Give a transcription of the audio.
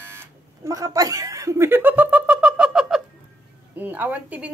Makapal. Awan ti.